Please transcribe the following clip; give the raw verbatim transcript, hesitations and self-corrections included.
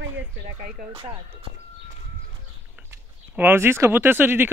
Mai este dacă ai căutat. V-am zis că puteți să ridicați.